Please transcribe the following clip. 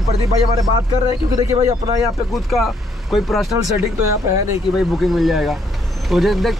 प्रदीप भाई हमारे बात कर रहे हैं, क्योंकि देखिए भाई अपना यहाँ पे खुद का कोई पर्सनल सेटिंग तो यहाँ पे है नहीं कि भाई बुकिंग मिल जाएगा। तो